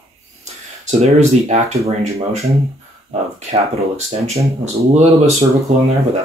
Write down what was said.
So there is the active range of motion of capital extension. There's a little bit of cervical in there, but